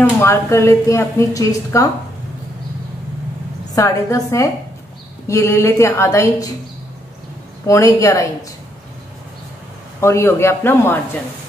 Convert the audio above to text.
हम मार्क कर लेते हैं अपनी चेस्ट का, 10.5 है, ये ले लेते हैं आधा इंच, 10.75 इंच, और ये हो गया अपना मार्जिन।